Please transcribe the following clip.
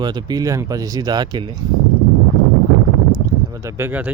હોય તો પી લે ને પછી સીધા હાકી લે. બધા ભેગા થઈ.